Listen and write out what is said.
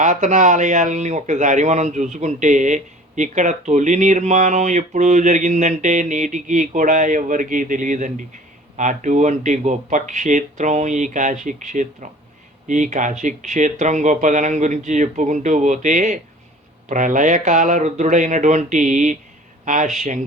పురాతన ఆలయాలని ఒకసారి మనం చూసుకుంటే ఇక్కడ తొలి నిర్మాణం ఎప్పుడు జరిగిందంటే నేటికి కూడా ఎవ్వరికీ తెలియదండి. అటువంటి గొప్ప క్షేత్రం ఈ కాశీక్షేత్రం. ఈ కాశీక్షేత్రం గొప్పదనం గురించి చెప్పుకుంటూ పోతే ప్రళయకాల రుద్రుడైనటువంటి ఆ.